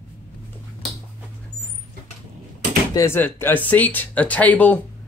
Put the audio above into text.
There's a seat, a table,